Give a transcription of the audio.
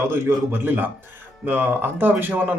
ಯಾವುದು ಇಲ್ಲಿವರೆಗೂ ಬರಲಿಲ್ಲ. ಅಂಥ ವಿಷಯವನ್ನು.